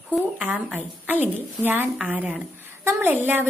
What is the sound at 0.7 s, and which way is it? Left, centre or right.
A woman's voice, right.